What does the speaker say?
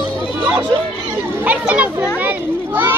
Elle, c'est la femelle.